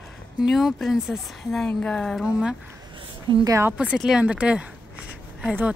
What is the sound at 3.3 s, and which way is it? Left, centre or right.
Speech, right.